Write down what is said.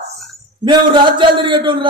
మేము రాజ్యాలు తిరిగేటోళ్ళు.